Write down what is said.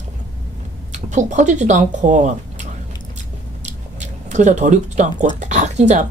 푹 퍼지지도 않고 그래서 덜 익지도 않고 딱 진짜.